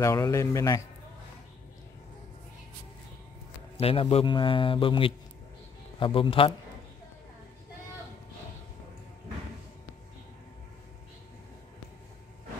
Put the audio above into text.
Dầu nó lên bên này. Đấy là bơm nghịch và bơm thuận.